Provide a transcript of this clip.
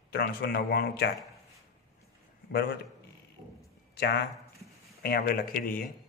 399 4, બરાબર? 4 અહીંયા આપણે લખી દઈએ.